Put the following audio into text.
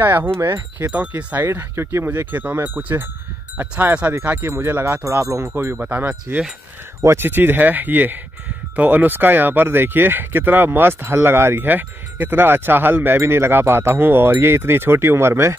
आया हूँ मैं खेतों की साइड, क्योंकि मुझे खेतों में कुछ अच्छा ऐसा दिखा कि मुझे लगा थोड़ा आप लोगों को भी बताना चाहिए। वो अच्छी चीज़ है ये। तो अनुष्का यहाँ पर देखिए कितना मस्त हल लगा रही है। इतना अच्छा हल मैं भी नहीं लगा पाता हूँ, और ये इतनी छोटी उम्र में।